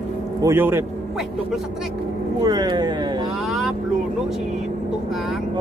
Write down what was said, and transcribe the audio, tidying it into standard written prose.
Oh ya urip. Weh, double strike. Weh. Wah, blono situ, Kang.